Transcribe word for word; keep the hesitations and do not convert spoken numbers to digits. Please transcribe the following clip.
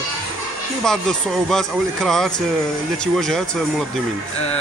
من بعض الصعوبات أو الإكراهات التي واجهت المنظمين.